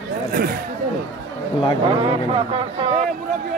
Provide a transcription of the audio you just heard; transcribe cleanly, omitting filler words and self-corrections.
লাগবে না, লাগবে না।